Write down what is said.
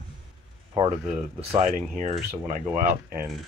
part of the siding here, so when I go out and